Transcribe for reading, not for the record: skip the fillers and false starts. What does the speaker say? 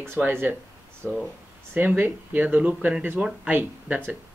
XYZ. So same way here the loop current is what? I, that's it.